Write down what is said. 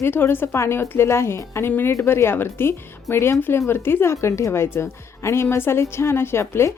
थोडंसं पाणी ओतलेलं आहे आणि मिनिटभर यावरती मीडियम फ्लेमवरती झाकण ठेवायचं आणि हे मसाले छान असे आपले.